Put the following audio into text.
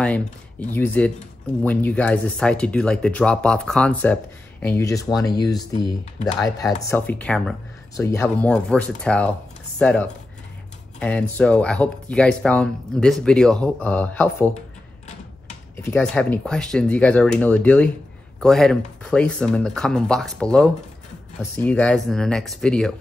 Use it when you guys decide to do like the drop-off concept and you just want to use the iPad selfie camera, so you have a more versatile setup. And so I hope you guys found this video helpful. If you guys have any questions, you guys already know the dilly. Go ahead and place them in the comment box below. I'll see you guys in the next video.